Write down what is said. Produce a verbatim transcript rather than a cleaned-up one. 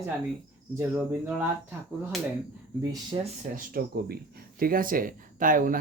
জানি যে রবীন্দ্রনাথ ঠাকুর হলেন বিশ্বের শ্রেষ্ঠ কবি, ঠিক আছে? তাই ওনাকে।